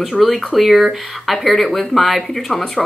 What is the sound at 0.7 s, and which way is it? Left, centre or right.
Speech, centre.